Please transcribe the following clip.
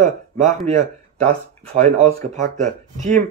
Machen wir das vorhin ausgepackte Team.